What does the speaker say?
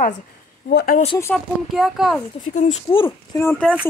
Você não sabe como que é a casa. Tu fica no escuro, sem lanterna, sem